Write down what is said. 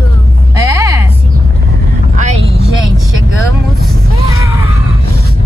É? Sim. Aí, gente, chegamos.